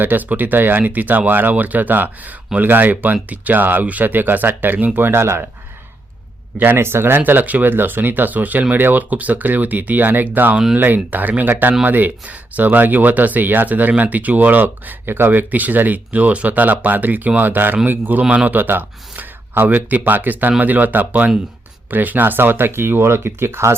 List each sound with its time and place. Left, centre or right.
0.0 s speech: right
6.6 s speech: right
7.2 s speech: right
18.2 s speech: right
18.5 s speech: right